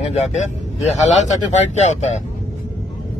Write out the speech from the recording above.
जाके। ये हलाल सर्टिफाइड क्या होता है?